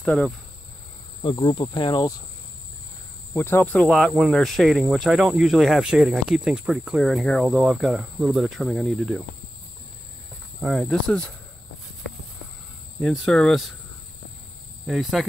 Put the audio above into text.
Instead of a group of panels, which helps it a lot when they're shading, which I don't usually have shading. I keep things pretty clear in here, although I've got a little bit of trimming I need to do. All right, this is in service, a second.